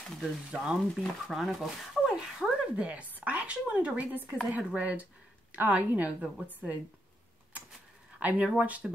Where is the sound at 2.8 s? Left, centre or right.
Right.